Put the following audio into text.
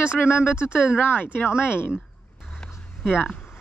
Just remember to turn right, you know what I mean? Yeah.